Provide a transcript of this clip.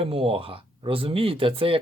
Перемога. Розумієте, це.